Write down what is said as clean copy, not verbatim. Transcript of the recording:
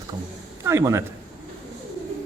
No i monety.